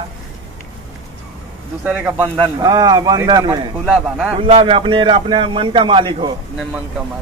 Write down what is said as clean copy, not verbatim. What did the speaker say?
दूसरे का बंधन में। हाँ, बंधन में। खुला बा ना। खुला में अपने अपने मन का मालिक हो। अपने मन का मालिक।